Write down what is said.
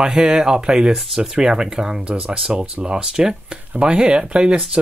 By here are playlists of 3 advent calendars I solved last year, and by here, playlists